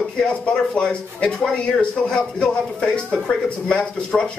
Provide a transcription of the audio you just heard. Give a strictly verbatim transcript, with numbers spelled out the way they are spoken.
Chaos butterflies, in twenty years he'll have, he'll have to face the crickets of mass destruction.